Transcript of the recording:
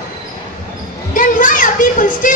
Then why are people still